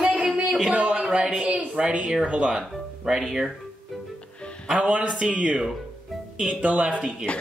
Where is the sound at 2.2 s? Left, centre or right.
Right.